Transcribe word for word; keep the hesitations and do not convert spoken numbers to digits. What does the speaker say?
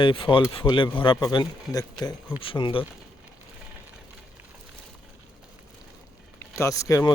এই ফল ফুলে ভরা পাবেন, দেখতে খুব সুন্দর। তো আজকের মতো।